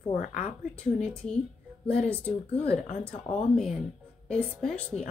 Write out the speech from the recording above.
For opportunity, let us do good unto all men, especially